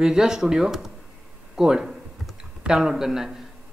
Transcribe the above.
Visual studio code download करना है।